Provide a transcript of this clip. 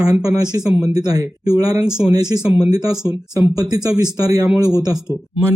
शहाणपणाशी संबंधित आहे. पिवळा रंग सोन्याशी संबंधित असून संपत्तीचा विस्तार यामुळे होत असतो.